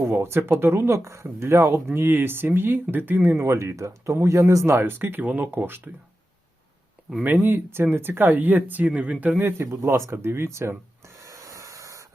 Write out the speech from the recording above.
Це подарунок для однієї сім'ї дитини-інваліда. Тому я не знаю, скільки воно коштує. Мені це не цікаво, є ціни в інтернеті, будь ласка, дивіться.